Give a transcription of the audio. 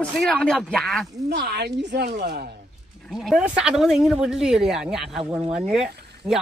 谁让你编？那你想说？那啥东西你都不捋捋？你还问我女？你。